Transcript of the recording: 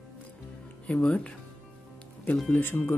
এবার ক্যালকুলেশন।